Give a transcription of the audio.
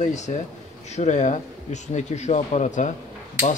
İse şuraya, üstündeki şu aparata.